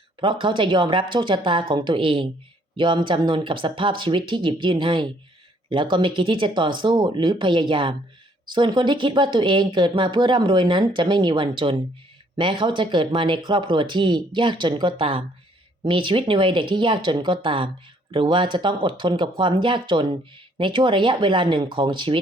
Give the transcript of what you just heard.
เพราะเขาจะยอมรับโชคชะตาของตัวเอง ยอมจำนนกับสภาพชีวิตที่หยิบยื่นให้ แล้วก็ไม่คิดที่จะต่อสู้หรือพยายาม ส่วนคนที่คิดว่าตัวเองเกิดมาเพื่อร่ำรวยนั้นจะไม่มีวันจน แม้เขาจะเกิดมาในครอบครัวที่ยากจนก็ตาม มีชีวิตในวัยเด็กที่ยากจนก็ตาม หรือว่าจะต้องอดทนกับความยากจนในช่วงระยะเวลาหนึ่งของชีวิต